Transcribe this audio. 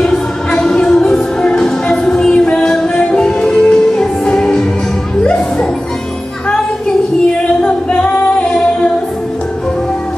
And he'll whisper as we reminisce. Listen, I can hear the bells.